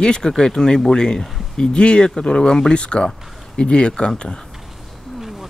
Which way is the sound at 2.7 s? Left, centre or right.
Left.